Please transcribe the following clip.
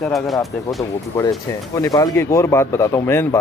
अगर आप देखो तो वो भी बड़े अच्छे हैं। वो नेपाल की एक और बात बताता हूँ, मेन बात।